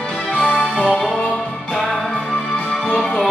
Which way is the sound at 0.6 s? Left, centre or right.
Centre.